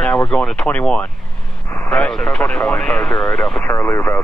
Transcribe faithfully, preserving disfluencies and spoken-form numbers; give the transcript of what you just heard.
Now we're going to twenty-one. Right, so twenty-one five zero eight Alpha Charlie, about.